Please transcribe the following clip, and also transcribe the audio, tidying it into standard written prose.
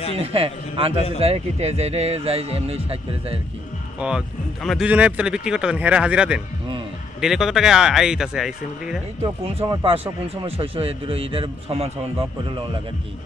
আনতাছে যায় কি যাই রে যাই, এমনি সাইড করে যায় আর কি। ও, আমরা দুজনে তাহলে বিক্রি করতে হেরা হাজিরা দেন। হুম। ডেলি কত টাকা আয় হইতাছে আইসক্রিম বিক্রি করে? এই তো কোন সময় 500, কোন সময় 600, এদের সমান সমান ভাগ করে লওয়া লাগে আর কি।